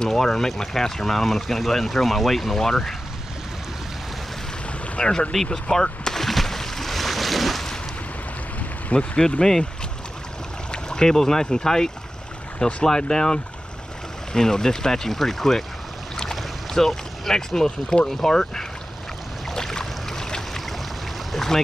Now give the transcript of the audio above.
In the water and make my caster mount. I'm just gonna go ahead and throw my weight in the water. There's our deepest part. Looks good to me. Cable's nice and tight. He'll slide down and it'll dispatch him pretty quick. So next most important part is making